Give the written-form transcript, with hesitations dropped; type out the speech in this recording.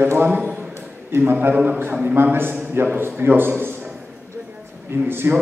Ruani y mataron a los animales y a los dioses. Inició